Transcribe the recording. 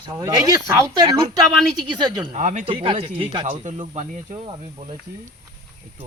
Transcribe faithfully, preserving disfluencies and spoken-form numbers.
এই যে সাউথের লুকটা বানিয়েছি কিসের জন্য? আমি তো ঠিক আছে, ঠিক আছে। বলেছি সাউথের লোক বানিয়েছো, আমি বলেছি একটু।